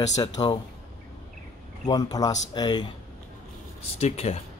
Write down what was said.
Settle OnePlus 8 sticker.